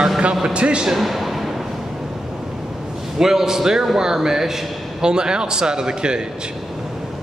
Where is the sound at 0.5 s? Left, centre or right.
Right.